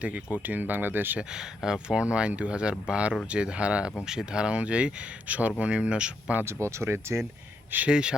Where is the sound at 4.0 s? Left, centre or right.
Centre.